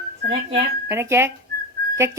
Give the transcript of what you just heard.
สแน็คแจ็ค สแน็คแจ็ค แจ็ค